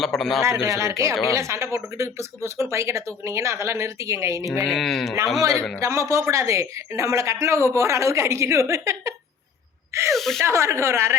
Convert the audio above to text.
படம் தான் அப்படின்னு நல்லா இருக்கு, நல்லா இருக்கு. சொல்லியிருக்கேன். அப்படியெல்லாம் சண்டை போட்டுக்கிட்டு புசுக்கு புசுக்குன்னு பைக்கெட்டை தூக்குனீங்கன்னா அதெல்லாம் நிறுத்திக்கங்க இனிமேல். நம்ம போக கூடாது, நம்மளை கட்டினவங்க போற அளவுக்கு அடிக்கணும். விட்டா பாருங்க ஒரு அறை.